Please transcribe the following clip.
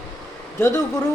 Jaduguru.